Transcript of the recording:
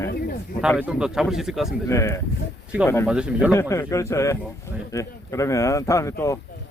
다음에 좀 더 잡을 수 있을 것 같습니다. 네. 시간만 맞으시면 연락만 주시면. 그렇죠. 예. 뭐. 예. 예. 그러면 다음에 또.